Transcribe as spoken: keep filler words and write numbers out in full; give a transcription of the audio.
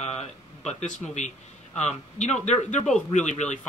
Uh, but this movie, um, you know, they're they're both really, really fun.